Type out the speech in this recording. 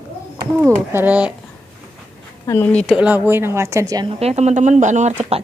Garek anu nyiduk lawuhe nang wajan sih. Oke teman-teman, Mbak Anwar cepat.